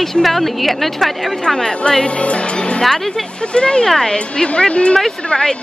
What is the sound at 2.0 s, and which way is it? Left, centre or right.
Speech, left.